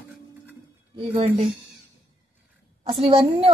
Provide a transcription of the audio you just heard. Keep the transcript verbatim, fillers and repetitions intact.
ఇగోండి అసలు ఇవన్నీ.